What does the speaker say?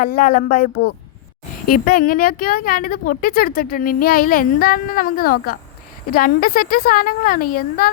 നല്ല അലമ്പായി പോകും. ഇപ്പം എങ്ങനെയൊക്കെയോ ഞാനിത് പൊട്ടിച്ചെടുത്തിട്ടുണ്ട്. ഇനി അതിൽ എന്താണെന്ന് നമുക്ക് നോക്കാം. രണ്ട് സെറ്റ് സാധനങ്ങളാണ്. എന്താണ്?